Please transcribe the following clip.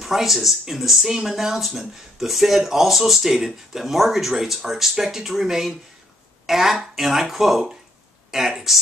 Prices. In the same announcement, the Fed also stated that mortgage rates are expected to remain at, and I quote, at